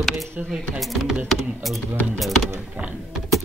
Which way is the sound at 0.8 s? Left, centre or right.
Centre.